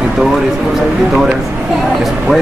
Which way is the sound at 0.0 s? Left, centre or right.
Centre.